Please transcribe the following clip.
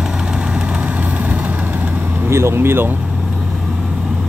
มีหลงมีหลง